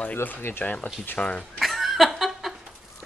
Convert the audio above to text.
You look like a giant Lucky Charm.